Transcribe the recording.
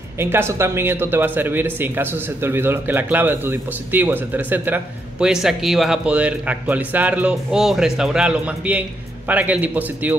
En caso también esto te va a servir si en caso se te olvidó lo que es la clave de tu dispositivo, etcétera, etcétera, pues aquí vas a poder actualizarlo o restaurarlo más bien para que el dispositivo